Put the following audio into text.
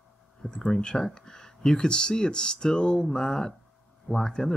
Hit the green check. You could see it's still not locked in.